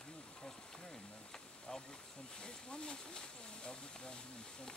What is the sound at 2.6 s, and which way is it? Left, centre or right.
Speech, centre.